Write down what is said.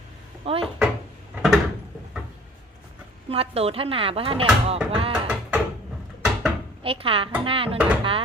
โอ้ย น็อตโตทางหน้าบ่ทันได้เอาออกว่า ไอ้ขาข้างหน้านั่นนะคะ